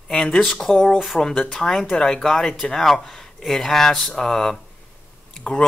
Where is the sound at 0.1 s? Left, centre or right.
Centre.